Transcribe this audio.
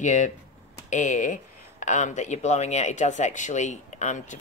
Your air that you're blowing out, it does actually